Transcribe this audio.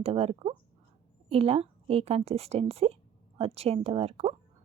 వరకు ఇలా ఈ కన్సిస్టెన్సీ వచ్చేంత వరకు.